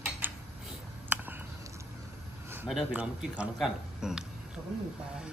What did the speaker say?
มาเด้อพี่น้อง มากินข้าวนำกัน เขาก็มีปลา